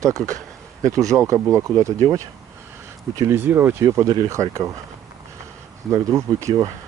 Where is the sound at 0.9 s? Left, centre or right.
Right.